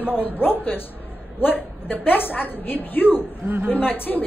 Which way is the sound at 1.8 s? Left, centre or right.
Left.